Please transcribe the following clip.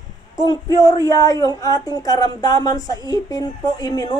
Kung pyorya yung ating karamdaman sa ipin po,